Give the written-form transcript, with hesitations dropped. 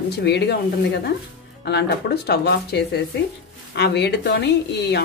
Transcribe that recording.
మంచి వేడిగా ఉంటుంది కదా, అలాంటప్పుడు స్టవ్ ఆఫ్ చేసేసి ఆ వేడితోని ఈ